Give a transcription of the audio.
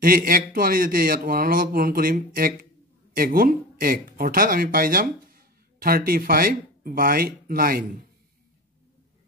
এই একটো আনি যেতিয়া ইয়াত ওৱানৰ লগত পূৰণ কৰিম, এক এগুণ এক, অৰ্থাৎ আমি পাই যাম 35/9।